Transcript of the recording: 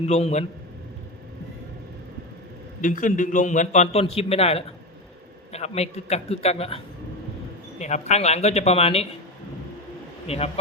ลงเหมือน ดึงขึ้นดึงลงเหมือนตอนต้นคลิปไม่ได้แล้ว นะครับ ไม่กึกกักกึกกักแล้ว นี่ครับ ข้างหลังก็จะประมาณนี้ นี่ครับ